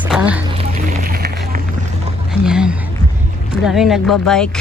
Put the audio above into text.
Ah. Ayan. Ang dami nagbabike.